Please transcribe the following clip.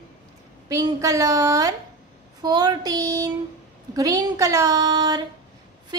Pink color 14. Green color.